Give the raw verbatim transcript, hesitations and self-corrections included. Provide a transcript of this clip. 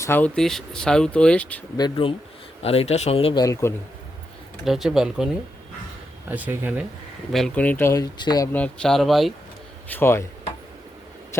South east south west bedroom. আর এটার সঙ্গে balcony, এটা হচ্ছে ব্যালকনি। আর সেইখানে ব্যালকনিটা হচ্ছে আপনার চার বাই ছয়।